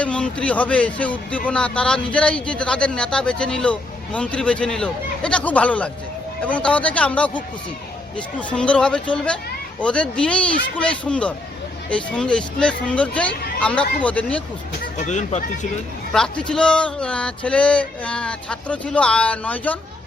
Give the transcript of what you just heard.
মন্ত্রী হবে সে উদ্দীপনা, তারা নিজেরাই যে তাদের নেতা বেছে নিল, মন্ত্রী বেছে নিল, এটা খুব ভালো লাগছে এবং তারা থেকে আমরাও খুব খুশি। স্কুল সুন্দরভাবে চলবে, ওদের দিয়েই স্কুলে সুন্দর, এই স্কুলের সৌন্দর্যই আমরা খুব ওদের নিয়ে খুশি। কতজন প্রার্থী ছিল? প্রার্থী ছিল ছেলে ছাত্র ছিল 9 জন।